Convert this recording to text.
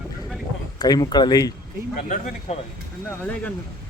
ಕೈ ಮುಕ್ಕಳಲ್ಲಿ. ಕನ್ನಡ में लिखा हुआ है। ಹಳೆಗನ್ನಡ.